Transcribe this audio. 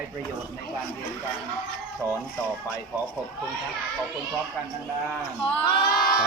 ประโยชน์ในการเรียนการสอนต่อไปขอขอบคุณครับขอบคุณพร้อมกันดังๆ